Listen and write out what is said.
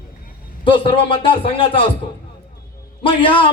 तो सर्व मतदारसंघाचा असतो. मग या.